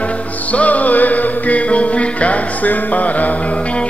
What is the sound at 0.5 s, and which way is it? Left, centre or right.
Music, left.